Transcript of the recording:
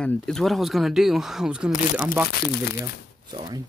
And it's what I was gonna do. I was gonna do the unboxing video. Sorry.